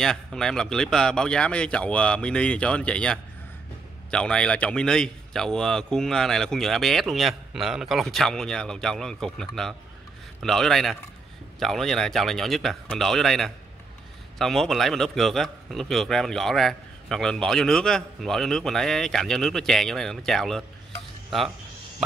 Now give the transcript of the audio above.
Nha. Hôm nay em làm clip báo giá mấy cái chậu mini này cho anh chị nha. Chậu này là chậu mini, chậu khuôn này là khuôn nhựa ABS luôn nha. Đó, nó có lòng trong luôn nha, lòng trong nó là cục nè, đó. Mình đổ vô đây nè. Chậu nó như này, chậu này nhỏ nhất nè, mình đổ vô đây nè. Xong mốt mình lấy mình úp ngược á, mình úp ngược ra mình gõ ra, hoặc là mình bỏ vô nước á, mình bỏ vô nước mình lấy cạnh cho nước nó tràn vô đây nè, nó trào lên. Đó.